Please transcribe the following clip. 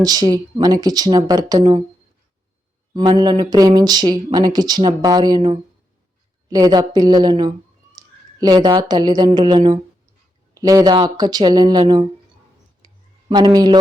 మనకిచ్చిన భర్తను, మనలను ప్రేమించి మనకిచ్చిన భార్యను, లేదా పిల్లలను, లేదా తల్లిదండ్రులను, లేదా అక్క చెల్లెళ్ళను మనం ఈ.